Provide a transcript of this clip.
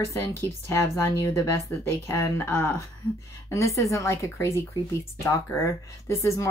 Person keeps tabs on you the best that they can. And this isn't like a crazy, creepy stalker. This is more